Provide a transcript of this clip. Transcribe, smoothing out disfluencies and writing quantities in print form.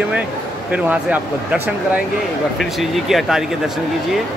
में, फिर वहाँ से आपको दर्शन कराएंगे। एक बार फिर श्री जी की अटारी के दर्शन कीजिए।